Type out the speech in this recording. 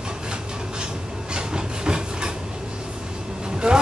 Go.